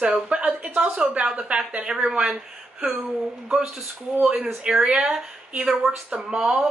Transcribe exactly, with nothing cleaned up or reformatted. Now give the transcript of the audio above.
So, but it's also about the fact that everyone who goes to school in this area either works at the mall.